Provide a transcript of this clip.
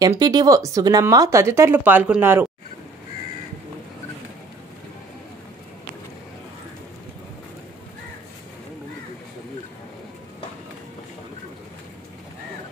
MPDO Sugunamma తదితరులు పాల్గొన్నారు.